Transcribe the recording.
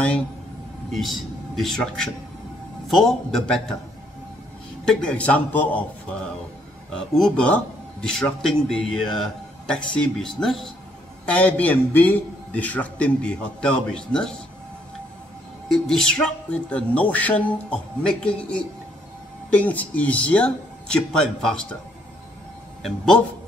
Is disruption for the better. Take the example of Uber disrupting the taxi business, Airbnb disrupting the hotel business. It disrupts with the notion of making it things easier, cheaper and faster. And both